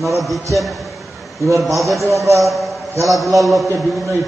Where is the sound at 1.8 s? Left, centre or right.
Centre.